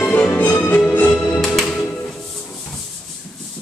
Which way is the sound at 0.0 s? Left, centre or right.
Centre.